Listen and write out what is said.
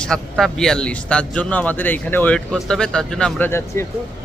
7:42, তার জন্য আমাদের এইখানে ওয়েট করতে হবে। তার জন্য আমরা যাচ্ছি একটু।